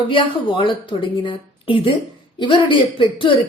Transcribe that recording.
துறவியாக வாழத் தொடங்கினார். இது இவருடைய பெற்றோருக்கு.